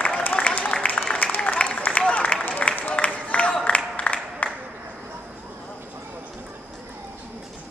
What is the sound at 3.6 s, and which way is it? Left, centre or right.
Music, left.